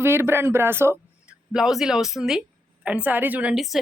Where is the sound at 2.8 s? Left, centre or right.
Centre.